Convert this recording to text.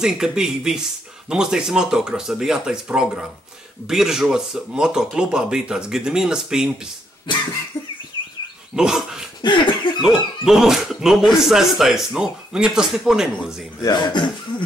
Zini, ka bija viss. Nu, mums, teiksim, motokrosā bija jātaisa programma. Biržos motoklubā bija tāds Gediminas Pimpis. Nu, numur sestais. Nu, viņam tas neko nenozīmē. Jā.